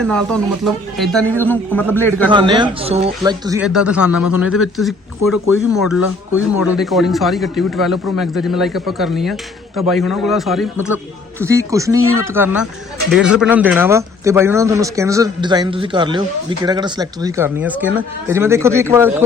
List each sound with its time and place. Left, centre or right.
0.0 s a man's voice: centre
2.3 s a man's voice: centre